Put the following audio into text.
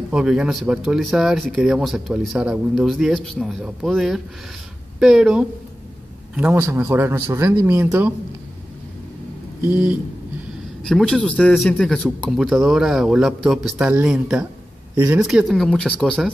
Obvio, ya no se va a actualizar. Si queríamos actualizar a Windows 10, pues no se va a poder. Pero vamos a mejorar nuestro rendimiento. Y si muchos de ustedes sienten que su computadora o laptop está lenta y dicen, es que ya tengo muchas cosas.